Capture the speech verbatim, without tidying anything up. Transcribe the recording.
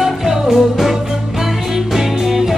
Your love remind me.